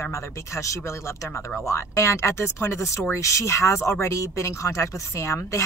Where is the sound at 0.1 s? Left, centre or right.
Left.